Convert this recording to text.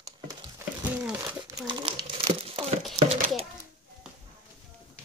And I put one, or can you get?